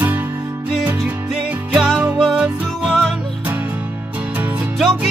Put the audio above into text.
Did you think I was the one? So don't